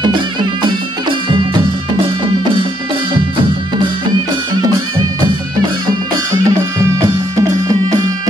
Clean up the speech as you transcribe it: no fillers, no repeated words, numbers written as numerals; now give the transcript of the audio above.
(no speech)